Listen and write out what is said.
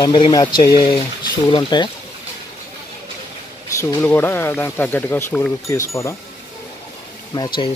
మీదకి మ్యాచ్ అయ్యే షూలు ఉంటాయి. షూలు కూడా దానికి తగ్గట్టుగా షూలు తీసుకోవడం, మ్యాచ్ అయ్యే.